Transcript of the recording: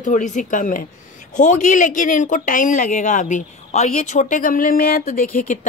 थोड़ी सी कम है, होगी, लेकिन इनको टाइम लगेगा अभी। और ये छोटे गमले में है तो देखिए कितना।